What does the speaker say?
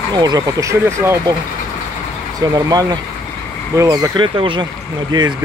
Ну, уже потушили, слава богу. Все нормально. Было закрыто уже. Надеюсь,